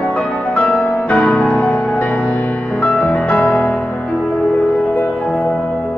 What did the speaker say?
(no speech)